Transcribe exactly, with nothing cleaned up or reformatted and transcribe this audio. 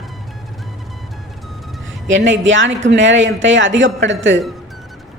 என்னை தியானிக்கும் நேரத்தை அதிகப்படுத்து.